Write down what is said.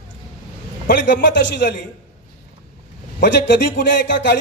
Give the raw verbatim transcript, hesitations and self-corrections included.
पण गंमत अशी झाली, म्हणजे कधी कुण्या एका काळी.